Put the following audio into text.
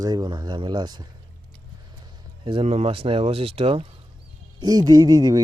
যাইব না, ঝামেলা আছে, এই জন্য মাছ নাই অবশিষ্ট। এই দে, এই দে, এই দে।